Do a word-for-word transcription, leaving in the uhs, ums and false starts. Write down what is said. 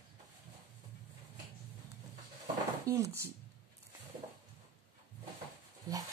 Il dit: La